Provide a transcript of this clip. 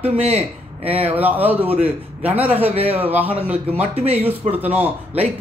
மட்டுமே, அதாவது ஒரு கனரக வாகனங்களுக்கு மட்டுமே யூஸ் படுத்தணும், லைட்.